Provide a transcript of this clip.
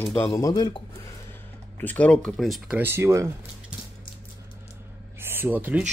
Данную модельку. То есть коробка, в принципе, красивая. Все отлично.